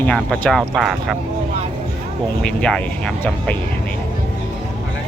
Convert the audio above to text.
งานพระเจ้าตากครับ วงเวียนใหญ่งามจำปีนี่